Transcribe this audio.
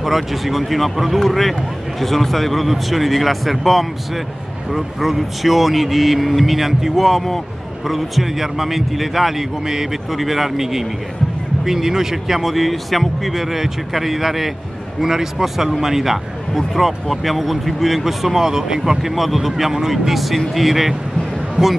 Ancora oggi si continua a produrre, ci sono state produzioni di cluster bombs, produzioni di mine antiuomo, produzione di armamenti letali come vettori per armi chimiche. Quindi noi siamo qui per cercare di dare una risposta all'umanità. Purtroppo abbiamo contribuito in questo modo e in qualche modo dobbiamo noi dissentire.